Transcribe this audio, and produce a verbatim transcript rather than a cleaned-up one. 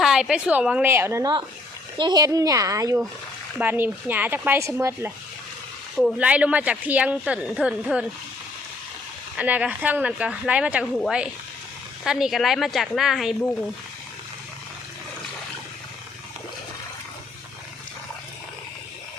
ถ่ายไปสวงวังแล้วนะเนาะ ยังเห็นหญ้าอยู่บานนี้หญ้าจากไปชะเมดเลย โอ้ไล่ลงมาจากเทียงเตินเถินเถิน อันนั้นก็ทั้งนั้นก็ไล่มาจากหวย ท่านนี้ก็ไล่มาจากหน้าไหบุง